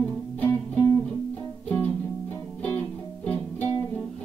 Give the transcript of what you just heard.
(no speech)